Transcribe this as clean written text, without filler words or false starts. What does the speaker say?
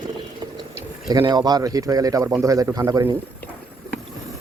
এখানে over hit হয়ে গেলে এটা আবার বন্ধ হয়ে যায়, একটু ঠান্ডা করে নিই।